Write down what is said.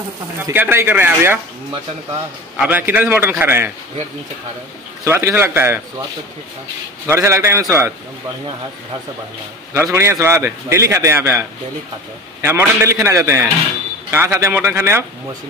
क्या ट्राई कर रहे हैं आप यहाँ? मटन का। आप यहाँ कितने से मटन खा रहे हैं? ढेर दिन से खा रहे हैं। स्वाद कैसा लगता है? स्वाद तो ठीक है। घर से लगता है ना स्वाद? एकदम बढ़िया है, घर से बढ़िया है। घर से बढ़िया स्वाद है। डेली खाते हैं यहाँ पे? डेली खाते हैं। यहाँ मटन डेली खाने जाते हैं। कहाँ से आते हैं मटन खाने आप? मोहसिन।